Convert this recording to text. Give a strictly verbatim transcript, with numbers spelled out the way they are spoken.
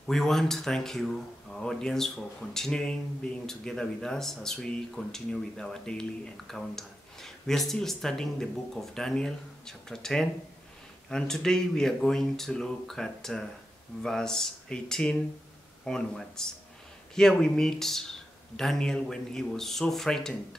We want to thank you, our audience, for continuing being together with us as we continue with our daily encounter. We are still studying the book of Daniel, chapter ten, and today we are going to look at uh, verse eighteen onwards. Here we meet Daniel when he was so frightened.